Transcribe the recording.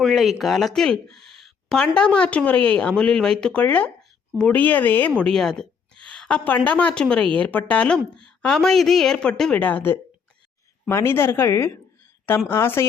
உள்ள இக்காலத்தில் பண்டமாற்று முறையை அமுலில் வைத்துக்கொள்ள முடியவே முடியாது. அப்பண்டமாற்று முறை ஏற்பட்டாலும் அமைதி ஏற்பட்டு விடாது. மனிதர்கள் தம் ஆசையை.